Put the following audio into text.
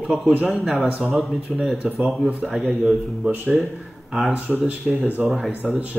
تا کجا این نوسانات می‌تونه اتفاق بیفته؟ اگر یادتون باشه عرض شدش که 1840.